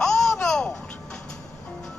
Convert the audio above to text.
Arnold!